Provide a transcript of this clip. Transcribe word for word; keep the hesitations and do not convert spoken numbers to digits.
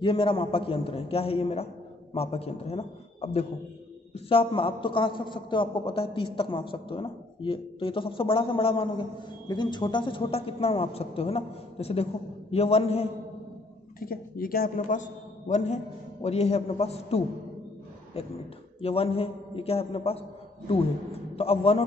ये मेरा मापक यंत्र है। क्या है ये मेरा मापक यंत्र है ना। अब देखो इससे आप माप तो कहाँ तक सकते हो, आपको पता है तीस तक माप सकते हो ना। ये तो ये तो सबसे बड़ा से बड़ा मान हो गया, लेकिन छोटा से छोटा कितना माप सकते हो ना। जैसे देखो ये वन है, ठीक है, ये क्या है अपने पास वन है, और ये है अपने पास टू। एक मिनट, ये वन है, ये क्या है अपने पास टू है। तो अब वन और